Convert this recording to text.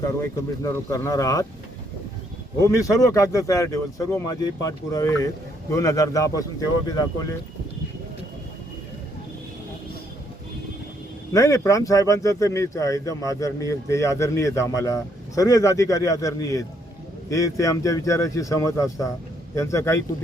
कारवाई कमिशनर करणार आहात. हो, मी सर्व कागद तयार ठेवल. सर्व माझे पाठपुरावे आहेत 2010पासून, तेव्हा बी दाखवले. नाही नाही, प्रांत साहेबांचं तर मी एकदम आदरणीय, ते आदरणीय आहेत आम्हाला. सर्वच अधिकारी आदरणीय आहेत. ते ते आमच्या विचाराशी सहमत असतात. त्यांचं काही कुठे.